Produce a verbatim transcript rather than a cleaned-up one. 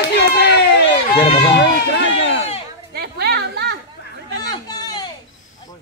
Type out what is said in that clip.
¿Quiere pasar? Después hablar.